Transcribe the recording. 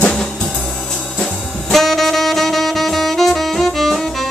(no speech)